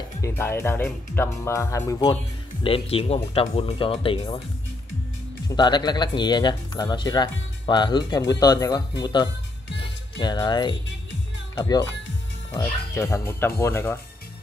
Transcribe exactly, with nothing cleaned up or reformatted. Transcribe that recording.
Hiện tại đang để một trăm hai mươi vôn, để em chuyển qua một trăm vôn cho nó tiện các bác. Chúng ta lắc lắc lắc nhẹ nha là nó sẽ ra, và hướng theo mũi tên nha các bác, mũi tên. Nghe đấy, đập vô. Đấy, trở thành một trăm vôn này các bác.